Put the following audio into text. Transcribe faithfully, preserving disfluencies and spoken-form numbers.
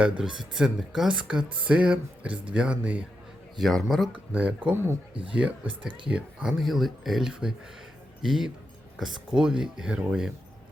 Друзі, це не казка, це різдвяний ярмарок, на якому є ось такі ангели, ельфи і казкові герої.